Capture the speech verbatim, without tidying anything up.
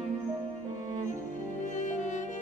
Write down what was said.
(no speech)